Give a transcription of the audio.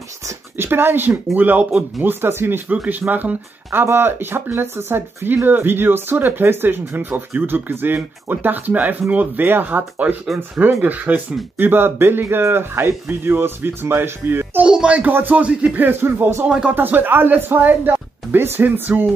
Nichts. Ich bin eigentlich im Urlaub und muss das hier nicht wirklich machen, aber ich habe in letzter Zeit viele Videos zu der PlayStation 5 auf YouTube gesehen und dachte mir einfach nur, wer hat euch ins Hirn geschissen? Über billige Hype-Videos wie zum Beispiel: Oh mein Gott, so sieht die PS5 aus, oh mein Gott, das wird alles verändern. Bis hin zu: